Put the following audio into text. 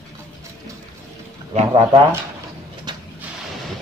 Setelah rata.